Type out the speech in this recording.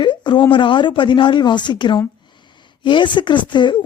ரோமர் 6:16 வாசிக்கிறோம். இயேசு கிறிஸ்து.